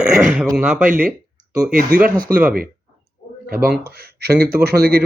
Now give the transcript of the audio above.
এবং না পাইলে তো এই দুইবার সার্চ করলে পাবে। এবং সংক্ষিপ্ত প্রশ্ন লিখে।